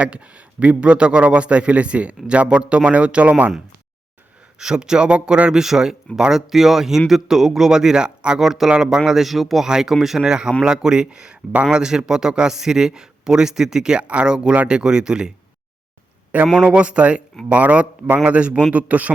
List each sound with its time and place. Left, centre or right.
0.0 s a man's voice: right
4.6 s a man's voice: centre
16.3 s a man's voice: right